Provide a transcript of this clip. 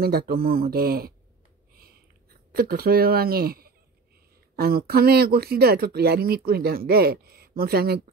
メだと思うので、ちょっとそれはね、画面越しではちょっとやりにくいので、申し訳ない。